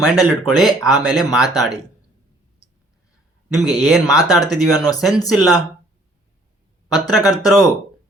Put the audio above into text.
ಮೈಂಡಲ್ಲಿ ಇಟ್ಕೊಳ್ಳಿ, ಆಮೇಲೆ ಮಾತಾಡಿ. ನಿಮಗೆ ಏನು ಮಾತಾಡ್ತಿದೀವಿ ಅನ್ನೋ ಸೆನ್ಸ್ ಇಲ್ಲ ಪತ್ರಕರ್ತರು.